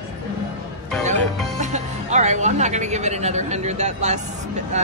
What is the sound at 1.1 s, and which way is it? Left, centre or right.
Music, right.